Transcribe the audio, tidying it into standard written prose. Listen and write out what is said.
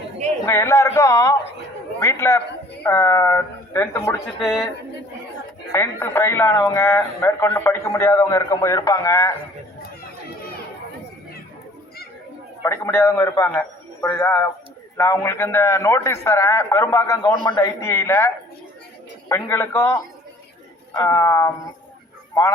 உங்க எல்லாருக்கும் வீட்டில் 10th முடிச்சுட்டு 10th fail ஆனவங்க, மேற்கொண்டு படிக்க முடியாதவங்க இருப்பாங்க. படிக்க முடியாதவங்க இருப்பாங்க, புரியுதா? நான் உங்களுக்கு இந்த நோட்டீஸ் தரேன். பெரும்பாக்கம் கவர்மெண்ட் ஐடிஐயில் பெண்களுக்கும்.